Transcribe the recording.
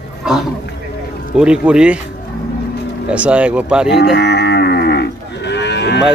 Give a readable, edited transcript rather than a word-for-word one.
Uricuri, essa égua parida. E mais